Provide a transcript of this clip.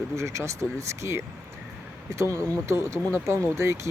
Дуже часто людські. І тому, напевно, в деякій